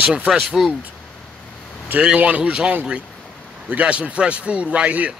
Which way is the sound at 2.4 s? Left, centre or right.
Centre.